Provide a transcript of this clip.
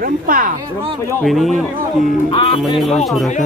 Ini ditemenin oleh juragan.